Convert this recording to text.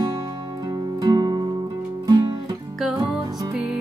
Godspeed.